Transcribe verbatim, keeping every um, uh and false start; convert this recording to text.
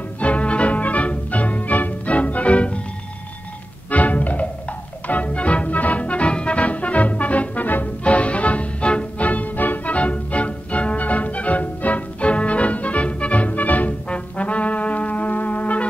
(no speech)